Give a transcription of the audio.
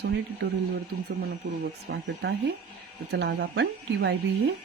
Sony ट्युटोरियलवर तुमचं मनपूर्वक स्वागत आहे. तर चला, आज आपण TYBA.